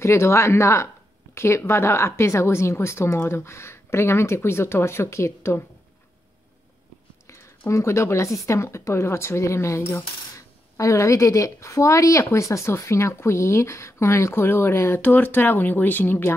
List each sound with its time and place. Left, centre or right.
0.0 s speech: left
7.2 s speech: left
10.8 s speech: left